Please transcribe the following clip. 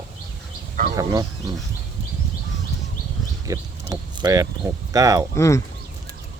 นะครับเนาะ7 6 8 6 9 อืม